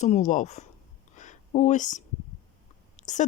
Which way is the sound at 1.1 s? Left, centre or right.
Left.